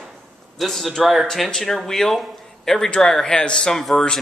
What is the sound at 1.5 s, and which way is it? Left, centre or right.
Speech, centre.